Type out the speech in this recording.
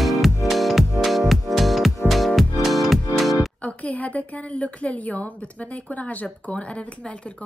Okay، هذا كان ال look لليوم، بتمنى يكون عجبكم. أنا مثل ما قلت لكم.